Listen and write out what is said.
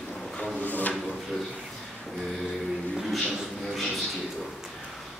Okrągły mały portret Juliusza Mieroszewskiego.